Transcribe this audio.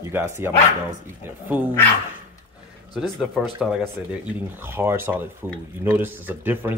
You guys see how my dogs eat their food. So this is the first time, like I said, they're eating hard, solid food. You notice there's a difference.